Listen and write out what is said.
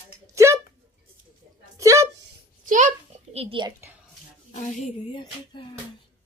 Chup! Chup! Chup! Idiot.